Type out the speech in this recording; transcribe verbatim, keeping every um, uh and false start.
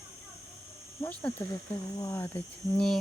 Можна тебе погладити? Ні.